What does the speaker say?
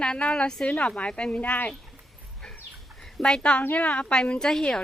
นั้นเราซื้อหน่อไม้ไปไม่ได้ ใบตองที่เราเอาไปมันจะเหี่ยว